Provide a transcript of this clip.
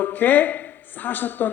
그렇게 사셨던.